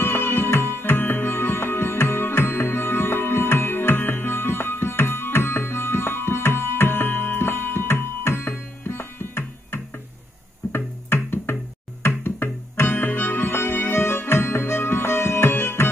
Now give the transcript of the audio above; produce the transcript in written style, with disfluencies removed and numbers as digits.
(no speech)